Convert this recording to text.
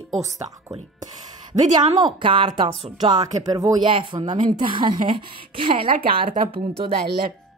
Ostacoli. Vediamo carta, so già che per voi è fondamentale, che è la carta appunto del